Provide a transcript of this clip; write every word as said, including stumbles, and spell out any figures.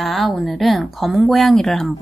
자, 오늘은 검은 고양이를 한번.